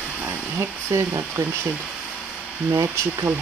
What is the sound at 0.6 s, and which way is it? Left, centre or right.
Speech, right.